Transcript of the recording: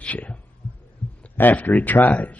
you after he tries.